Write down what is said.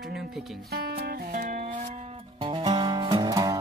Afternoon picking.